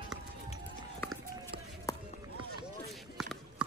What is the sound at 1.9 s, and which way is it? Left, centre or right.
Run, centre.